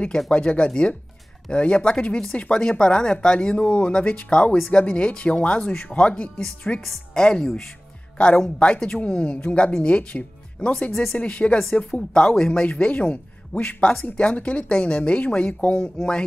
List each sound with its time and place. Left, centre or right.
0.3 s speech: left
8.2 s speech: left
9.0 s speech: left
10.9 s speech: centre
11.1 s speech: left